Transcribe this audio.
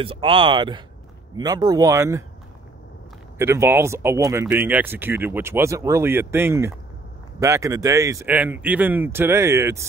Is odd. Number one, it involves a woman being executed, which wasn't really a thing back in the days. And even today, it's